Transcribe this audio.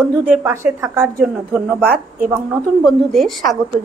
বন্ধুদের পাশে থাকার জন্য ধন্যবাদ এবং নতুন বন্ধুদের স্বাগত।